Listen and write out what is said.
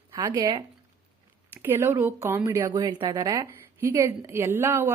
ಹಾಗೆ ಕೆಲವರು ಕಾಮಿಡಿಯಾಗೂ ಹೇಳ್ತಾ ಇದ್ದಾರೆ. ಹೀಗೆ ಎಲ್ಲ.